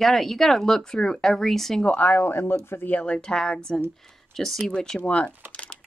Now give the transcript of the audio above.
You gotta look through every single aisle and look for the yellow tags and just see what you want.